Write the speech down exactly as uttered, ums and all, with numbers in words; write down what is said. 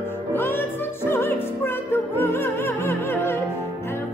God's in charge, spread the word.